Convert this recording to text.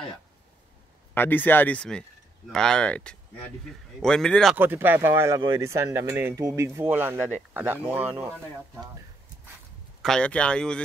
Yeah. And this here, this me. No. Alright. When me did a cut the pipe a while ago with the sander, me name too big for under there. And that more no. Cause you can't use the